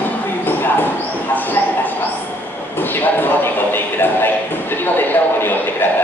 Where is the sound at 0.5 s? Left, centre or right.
Left.